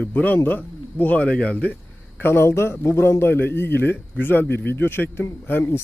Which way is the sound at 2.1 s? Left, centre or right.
Left.